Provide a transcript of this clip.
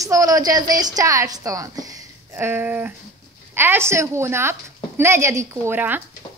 Solo jazz és Charleston. Első hónap, negyedik óra.